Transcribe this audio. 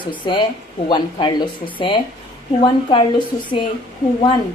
Jose, Juan Carlos Jose, Juan Carlos Jose, Juan.